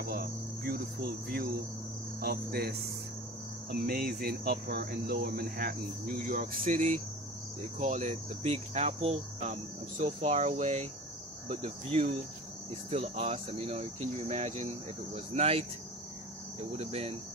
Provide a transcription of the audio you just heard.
A beautiful view of this amazing upper and lower Manhattan, New York City. They call it the Big Apple. I'm so far away, but the view is still awesome. You know, can you imagine if it was night? It would have been.